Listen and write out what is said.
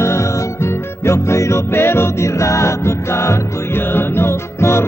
Eu fui no pelo de rato tartuiano.